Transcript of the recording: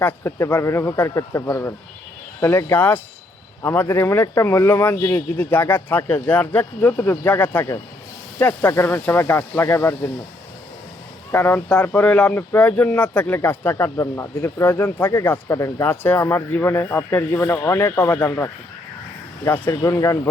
কাজ করতে পারবেন, উপকার করতে পারবেন। তাহলে গাছ আমাদের এমন একটা মূল্যবান জিনিস, যদি জায়গা থাকে, যার যার যতটুকু জায়গা থাকে চেষ্টা করবেন সবাই গাছ লাগাবার জন্য। কারণ তারপরে হলো আপনি প্রয়োজন না থাকলে গাছটা কাটবেন না, যদি প্রয়োজন থাকে গাছ কাটেন। গাছে আমার জীবনে, আপনার জীবনে অনেক অবদান রাখে। গাছের গুণগান।